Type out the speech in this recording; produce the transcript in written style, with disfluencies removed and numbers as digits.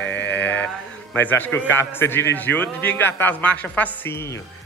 É, mas acho que o carro que você dirigiu devia engatar as marchas facinho.